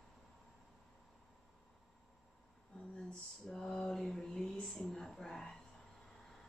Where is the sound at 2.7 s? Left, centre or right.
Centre.